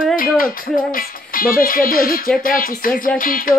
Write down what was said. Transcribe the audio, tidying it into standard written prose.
Kres, bo bez ciebie życie traci sens jakikolwiek.